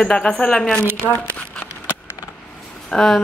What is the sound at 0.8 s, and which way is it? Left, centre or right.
Speech, right.